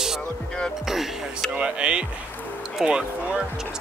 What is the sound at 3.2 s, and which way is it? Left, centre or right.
Speech, centre.